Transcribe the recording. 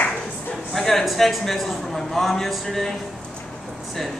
I got a text message from my mom yesterday. It said,